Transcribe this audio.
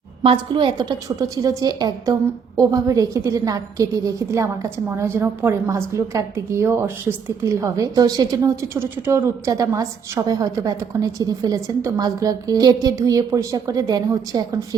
মাছগুলো এতটা ছোট ছিল যে একদম ওভাবে রেখে দিলে, না কেটে রেখে দিলে আমার কাছে মনে হয় যেন পরে মাছগুলো কাটতে গিয়েও অস্বস্তি ফিল হবে। তো সেজন্য হচ্ছে ছোট ছোট রূপচাঁদা মাছ, সবাই হয়তো বা এতক্ষণে চিনে ফেলেছেন। তো মাছগুলোকে কেটে ধুয়ে পরিষ্কার করে দেন হচ্ছে এখন।